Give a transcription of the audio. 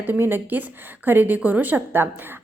तुम्ही नक्कीच खरेदी करू शकता.